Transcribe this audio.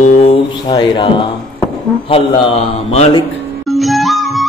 Om Sairam. Allah Malik.